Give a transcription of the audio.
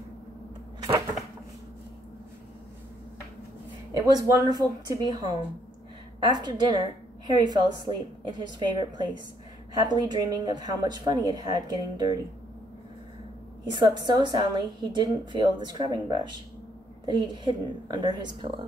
It was wonderful to be home. After dinner, Harry fell asleep in his favorite place, happily dreaming of how much fun he had had getting dirty. He slept so soundly he didn't feel the scrubbing brush that he'd hidden under his pillow.